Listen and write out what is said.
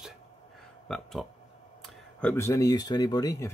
laptop. Hope this is any use to anybody. If